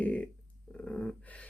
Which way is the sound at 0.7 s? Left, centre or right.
Left.